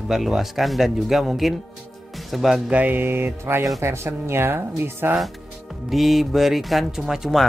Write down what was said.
Disebarluaskan dan juga mungkin sebagai trial versionnya bisa diberikan cuma-cuma.